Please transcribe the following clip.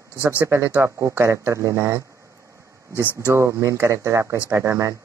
तो सबसे पहले तो आपको कैरेक्टर लेना है, जो मेन कैरेक्टर है आपका स्पाइडरमैन।